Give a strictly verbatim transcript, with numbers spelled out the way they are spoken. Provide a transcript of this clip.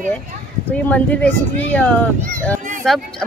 है। तो ये मंदिर बेसिकली सब।